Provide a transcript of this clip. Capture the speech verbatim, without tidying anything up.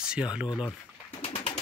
Siyahlı olan.